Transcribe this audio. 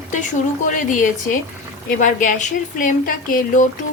শুরু করে দিয়েছে। এবার গ্যাসের ফ্লেমটাকে লো টু